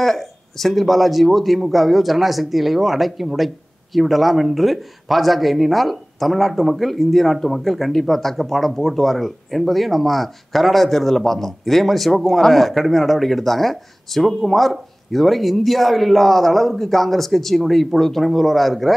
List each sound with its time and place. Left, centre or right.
0.0 s a man's voice: centre